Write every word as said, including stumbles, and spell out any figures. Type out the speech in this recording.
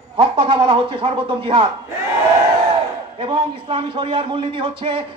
হক কথা বলা হচ্ছে সর্বোত্তম জিহাদ, এবং ইসলামী শরিয়ার মূলনীতি হচ্ছে।